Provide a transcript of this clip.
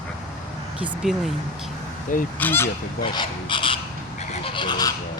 Якісь біленькі. Та й пір'я, ти бачиш, трішки рожеве.